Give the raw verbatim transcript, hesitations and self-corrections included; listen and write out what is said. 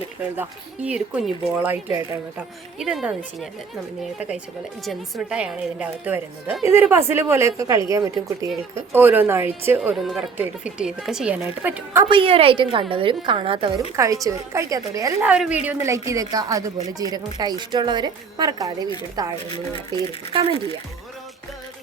ഇതാ ഈ ഒരു കുഞ്ഞു ബോളായിട്ടായിട്ടാണ് കേട്ടോ. ഇതെന്താണെന്ന് വെച്ച് കഴിഞ്ഞാൽ നമ്മൾ നേരത്തെ കഴിച്ച പോലെ ജെംസ് മിഠായാണ് ഇതിന്റെ അകത്ത് വരുന്നത്. ഇതൊരു പസിൽ പോലെയൊക്കെ കളിക്കാൻ പറ്റും കുട്ടികൾക്ക്. ഓരോന്നഴിച്ച് ഓരോന്ന് കറക്റ്റായിട്ട് ഫിറ്റ് ചെയ്തൊക്കെ ചെയ്യാനായിട്ട് പറ്റും. അപ്പോൾ ഈ ഒരു ഐറ്റം കണ്ടവരും കാണാത്തവരും കഴിച്ചവരും കഴിക്കാത്തവരും എല്ലാവരും വീഡിയോ ഒന്ന് ലൈക്ക് ചെയ്തേക്കുക. അതുപോലെ ജീരക മിഠായി ഇഷ്ടമുള്ളവർ മറക്കാതെ വീഡിയോ താഴെ ഒന്ന് നിങ്ങളുടെ പേര് കമൻറ്റ് ചെയ്യുക.